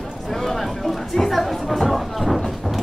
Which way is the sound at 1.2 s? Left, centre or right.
Centre.